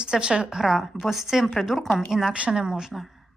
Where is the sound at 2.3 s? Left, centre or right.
Right.